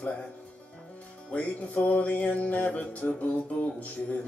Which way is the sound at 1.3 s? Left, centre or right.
Left.